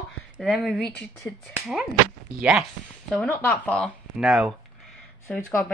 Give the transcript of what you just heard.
Then we reach it to 10. Yes. So we're not that far. No. So it's got.